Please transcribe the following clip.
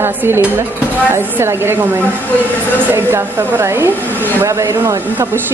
Así linda. A ver si se la quiere comer. El café por ahí. Voy a pedir un capuchino.